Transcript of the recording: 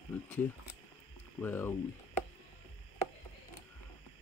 Okay, where are we?